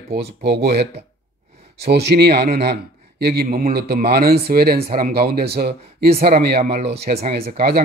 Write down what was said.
보고했다. 소신이 아는 한 여기 머물렀던 많은 스웨덴 사람 가운데서 이 사람이야말로 세상에서 가장